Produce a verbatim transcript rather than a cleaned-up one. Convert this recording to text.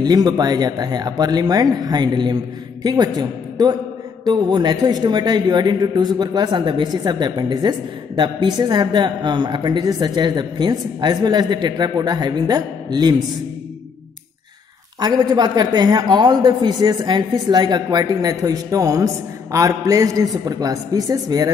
Limb पाया जाता है, upper limb and hind limb. ठीक बच्चों, तो तो वो Gnathostomata is divided into two super class on the basis of the appendages. The Pisces have the appendages such as the fins as well as the Tetrapoda having the limbs. आगे बच्चों बात करते हैं, all the fishes and fish like aquatic gnathostomes are placed in super class Pisces, where.